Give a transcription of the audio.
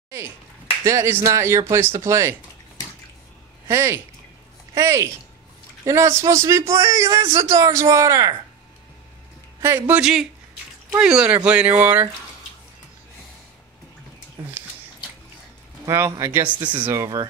Hey, that is not your place to play. Hey, hey, you're not supposed to be playing. That's the dog's water. Hey, Booji, why are you letting her play in your water? Well, I guess this is over.